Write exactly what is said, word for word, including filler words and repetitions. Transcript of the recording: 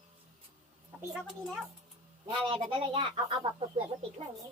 กะปิเราก็มีแล้ว นั่นแหละแบบนั้นเลยย่าเอาเอาแบบเปลือกๆมาติดมั่งนี้